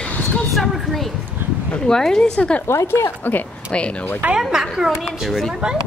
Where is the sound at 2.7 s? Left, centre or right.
Left.